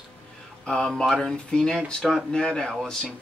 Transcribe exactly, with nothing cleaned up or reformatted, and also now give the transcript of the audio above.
Uh, modern phoenix dot net, Alison.